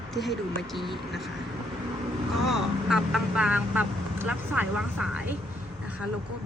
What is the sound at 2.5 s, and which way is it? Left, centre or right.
Speech, centre.